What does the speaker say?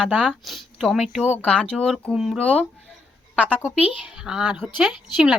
আদা, টমেটো, গাজর, কুমড়ো, পাতাকপি আর হচ্ছে শিমলা।